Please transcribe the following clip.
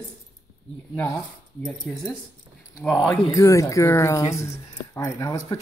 No, you got kisses? Oh, yeah. Good girl. Good kisses. All right, now let's put